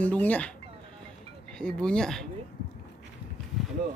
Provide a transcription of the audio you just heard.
Indungnya, ibunya.